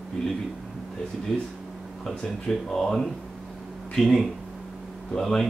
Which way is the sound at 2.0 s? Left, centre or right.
Centre.